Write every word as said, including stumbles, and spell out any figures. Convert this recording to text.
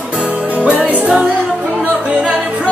Well, you started up for nothing and you're